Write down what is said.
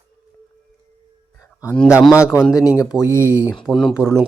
அந்த அம்மாவுக்கு வந்து நீங்கள் போய் பொண்ணும் பொருளும்.